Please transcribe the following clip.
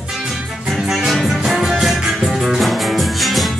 (no speech)